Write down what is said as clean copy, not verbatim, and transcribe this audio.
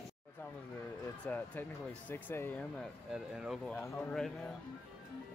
What time is it? It's technically 6 a.m. In Oklahoma right now.